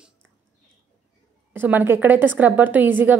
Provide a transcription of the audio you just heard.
so మనకి ఎక్కడైతే స్క్రబ్బర్తో ఈజీగా